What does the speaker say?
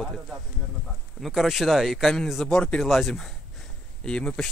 Да, примерно так. Ну, короче, да, и каменный забор перелазим. И мы почти.